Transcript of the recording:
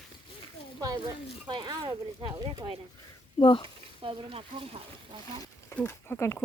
ข่อยบ่ข่อยเอาแล้วบ่ได้เฒ่าได้ข่อยนะ บ่ ข่อยบ่ได้มักของเขา ผู้พากัน